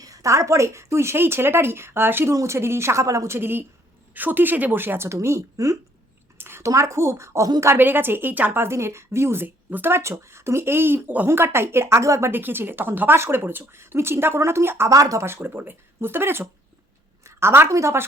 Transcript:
তারপরে তুই সেই ছেলেটারই সিঁদুর মুছে দিলি, শাখাপালা মুছে দিলি, সতী সেজে বসে আছো তুমি। হুম, তোমার খুব অহংকার বেড়ে গেছে এই 4-5 দিনের ভিউজে, বুঝতে পারছো? তুমি এই অহংকারটাই এর আগেও একবার দেখিয়েছিলে, তখন ধপাস করে পড়েছো। তুমি চিন্তা করো না, তুমি আবার ধপাস করে পড়বে, বুঝতে পেরেছো? আবার তুমি ধপাস।